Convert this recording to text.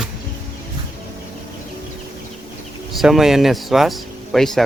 સમય અને શ્વાસ પૈસા.